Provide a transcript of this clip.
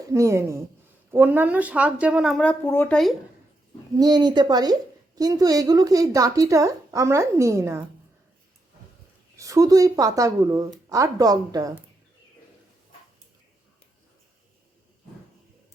নিয়ে নিই। অন্যান্য শাক যেমন আমরা পুরোটাই নিয়ে নিতে পারি, কিন্তু এগুলোকে এই ডাঁটিটা আমরা নিই না, শুধু এই পাতাগুলো আর ডগটা।